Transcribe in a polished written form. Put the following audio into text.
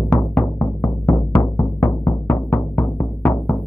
(no speech)